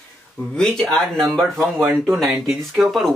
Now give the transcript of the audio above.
Which are numbered from 1 to 90, जिसके ऊपर।